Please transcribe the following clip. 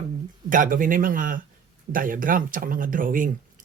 Gagawin na yung mga diagram tsaka mga drawing.